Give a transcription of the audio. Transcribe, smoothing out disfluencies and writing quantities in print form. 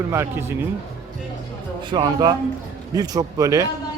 Merkezi'nin şu anda birçok böyle